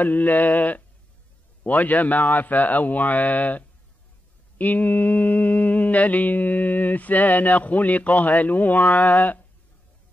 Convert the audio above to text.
وجمع فأوعى. إن الإنسان خلق هلوعا.